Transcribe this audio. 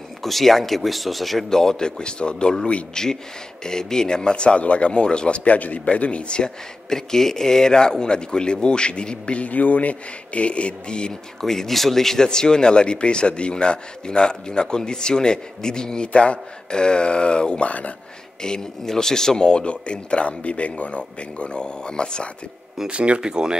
Così anche questo sacerdote, questo Don Luigi, viene ammazzato la Camorra sulla spiaggia di Baia Domizia perché era una di quelle voci di ribellione e di, come dire, di sollecitazione alla ripresa di una condizione di dignità umana. E nello stesso modo entrambi vengono ammazzati. Signor Picone,